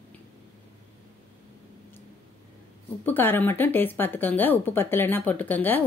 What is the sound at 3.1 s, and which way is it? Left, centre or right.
Speech, centre.